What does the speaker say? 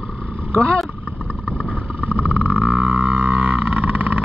Go ahead.